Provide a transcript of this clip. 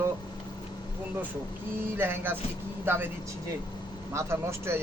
1500। কি লেহেঙ্গা আজকে কি দামে দিচ্ছি যে মাথা নষ্ট হয়ে।